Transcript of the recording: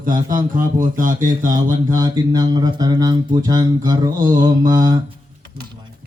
Saṅghā posā tesā vandā tiṇṇaṃ ratanānaṃ pūjaṃ karoma.